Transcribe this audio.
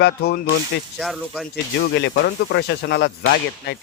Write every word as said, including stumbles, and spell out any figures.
होऊन दोन ते चार लोकांचे जीव गेले, परंतु प्रशासनाला जाग येत नाही.